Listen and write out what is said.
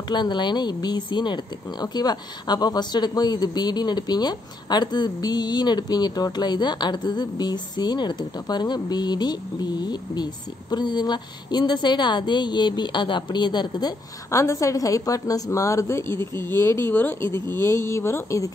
டோட்டலாக இந்த லைனை பிசின்னு எடுத்துக்கோங்க. ஓகேவா? அப்போ ஃபஸ்ட் எடுக்கும்போது இது பிடின்னு எடுப்பீங்க, அடுத்தது பிஇன்னு எடுப்பீங்க டோட்டலாக இது, அடுத்தது பிசின்னு எடுத்துக்கிட்டோம். பாருங்கள், பிடி பிஇ பிசி. புரிஞ்சுதுங்களா? இந்த சைடு அதே ஏபி அது அப்படியே தான் இருக்குது. அந்த சைடு ஹைபாட்னஸ் மாறுது, இதுக்கு ஏடி வரும், இதுக்கு ஏஇ வரும், இதுக்கு